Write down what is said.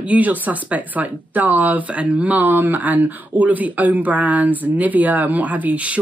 Usual suspects like Dove and Mum and all of the own brands, Nivea and what have you.